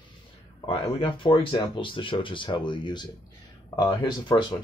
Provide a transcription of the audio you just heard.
All right, and we got four examples to show just how we'll use it. Here's the first one.